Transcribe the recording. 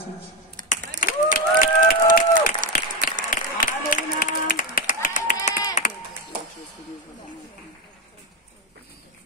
Ajde, Ina!